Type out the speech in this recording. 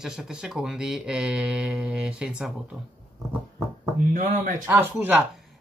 17 secondi e senza voto. Nono match. Ah, scusa.